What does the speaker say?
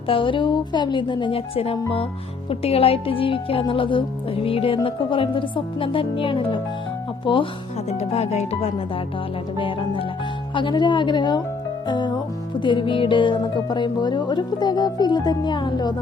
ഒരു ഫാമിലി തന്നെ അച്ഛനമ്മ കുട്ടികളായിട്ട് ജീവിക്കുക എന്നുള്ളത് ഒരു വീട് എന്നൊക്കെ പറയുന്നത് ഒരു സ്വപ്നം തന്നെയാണല്ലോ. അപ്പോൾ അതിന്റെ ഭാഗമായിട്ട് പറഞ്ഞതാട്ടോ, അല്ലാണ്ട് വേറെ ഒന്നല്ല. അങ്ങനെ ഒരു ആഗ്രഹം, പുതിയൊരു വീട് എന്നൊക്കെ പറയുമ്പോൾ ഒരു പ്രത്യേക ഫീൽ തന്നെയാണല്ലോ.